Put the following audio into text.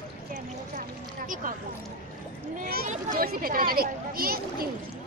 जोर से फेंकने का, देख।